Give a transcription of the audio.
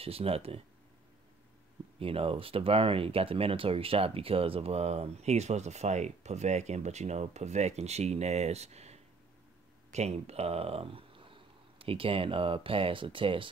It's nothing. You know, Stiverne got the mandatory shot because of he was supposed to fight Povetkin, but you know, Povetkin cheating ass can't pass a test.